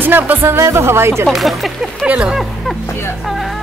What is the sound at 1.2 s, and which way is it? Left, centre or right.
Speech, centre.